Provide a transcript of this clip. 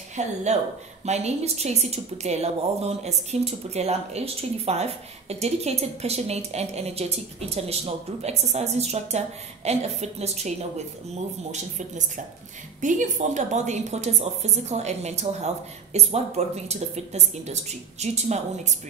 Hello, my name is Tracy Tuputlela, well known as Kim Tuputlela. I'm age 25, a dedicated, passionate, and energetic international group exercise instructor and a fitness trainer with Move Motion Fitness Club. Being informed about the importance of physical and mental health is what brought me into the fitness industry due to my own experience.